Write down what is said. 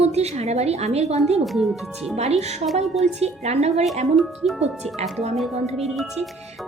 মধ্যে সারা বাড়ি আমের গন্ধে ভরে উঠেছে। বাড়ির সবাই বলছে, রান্নাঘরে এমন কি হচ্ছে, এত আমের গন্ধ বেরিয়েছে।